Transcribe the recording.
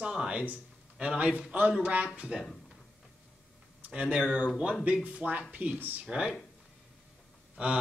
Sides, and I've unwrapped them. And they're one big flat piece, right?